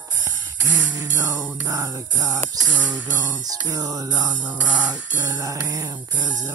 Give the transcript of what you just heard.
And you know, not a cop, so don't spill it on the rock that I am, 'cause I